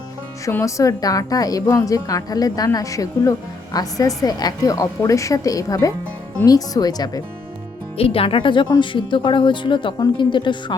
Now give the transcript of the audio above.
সমস্ত ডাঁটা এবং যে কাঁঠালের দানা সেগুলো আস্তে আস্তে একে অপরের সাথে এভাবে মিক্স হয়ে যাবে। এই ডাঁটাটা যখন সিদ্ধ করা হয়েছিল তখন কিন্তু এটা